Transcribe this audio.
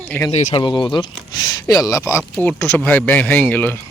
এখান থেকে ছাড়বো কবুতর। এই আল্লাহ, পাক সব ভাই ভেঙে গেল।